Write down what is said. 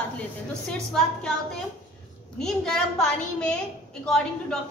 लेते हैं। तो सिट्स बाथ क्या होते हैं? नीम गर्म पानी में according to doctor.